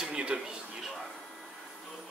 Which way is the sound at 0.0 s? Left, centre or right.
Centre.